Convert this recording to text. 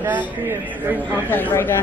Okay, right down.